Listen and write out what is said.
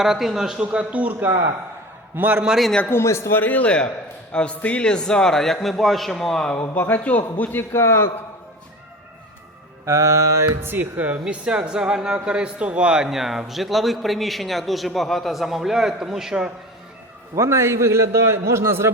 Декоративна штукатурка мармарин, яку ми створили в стилі Зара, як ми бачимо, в багатьох бутіках, цих місцях загального користування, в житлових приміщеннях дуже багато замовляють, тому що вона і виглядає, можна зробити.